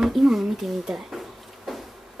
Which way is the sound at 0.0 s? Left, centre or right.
Centre.